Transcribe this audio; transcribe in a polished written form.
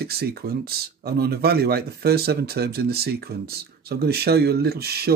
Sequence, and I'll evaluate the first 7 terms in the sequence. So I'm going to show you a little short.